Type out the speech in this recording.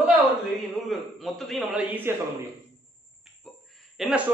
அவர்கள் எழுதிய நூல்கள் மொத்தத்தையும் நம்மளால ஈஸியா சொல்ல முடியும். என்ன?